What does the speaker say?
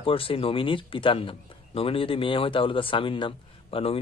তারপর সেই নমিনির পিতার নাম, নমিনি যদি মেয়ে হয় তাহলে তার স্বামীর নাম, বা নমিনি।